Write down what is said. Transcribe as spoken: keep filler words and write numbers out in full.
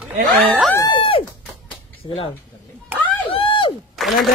Eh, eh. Ay! Sige lang. Ay! one hundred.